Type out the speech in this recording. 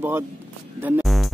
बहुत धन्यवाद।